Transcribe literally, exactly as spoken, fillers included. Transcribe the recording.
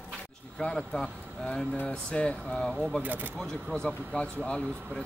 Karata se obavlja također kroz aplikaciju, ali uz